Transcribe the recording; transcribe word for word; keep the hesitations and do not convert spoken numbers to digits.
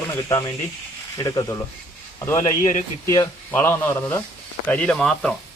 കിട്ടാൻ വേണ്ടി എടുക്കത്തുള്ളൂ. അതുപോലെ ഈ ഒരു കിട്ടിയ വളമെന്ന് പറയുന്നത് കരിയില മാത്രം.